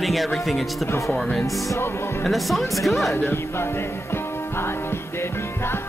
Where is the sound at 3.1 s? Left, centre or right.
Left.